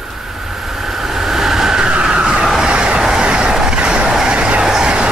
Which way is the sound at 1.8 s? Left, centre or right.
Right.